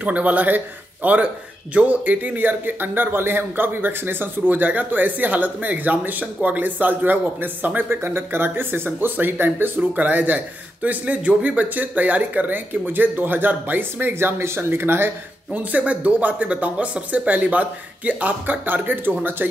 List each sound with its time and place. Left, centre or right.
0.0 s speech: right
15.5 s speech: right